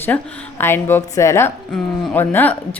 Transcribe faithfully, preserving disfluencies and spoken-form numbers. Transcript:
Iron ബോക്സിൽ ഒന്ന്.